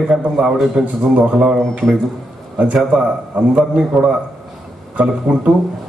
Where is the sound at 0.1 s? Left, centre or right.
Centre.